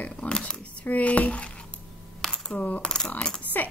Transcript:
1, 2, 3, 4, 5, 6.